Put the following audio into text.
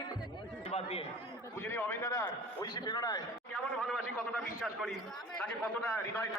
বাদ দিয়ে পূজনীয় অমিত দাদার ঐশী প্রেরণায় কেমন ভালোবাসি, কতটা বিশ্বাস করি তাকে, কতটা হৃদয়।